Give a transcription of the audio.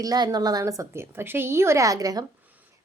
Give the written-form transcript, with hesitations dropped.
എന്നുള്ളതാണ് സത്യം. പക്ഷേ ഈ ഒരു ആഗ്രഹം